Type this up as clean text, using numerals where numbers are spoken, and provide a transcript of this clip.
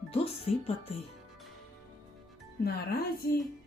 досипати. Наразі.